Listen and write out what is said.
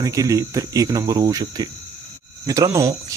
केली तर एक नंबर होऊ शकते. मित्रांनो.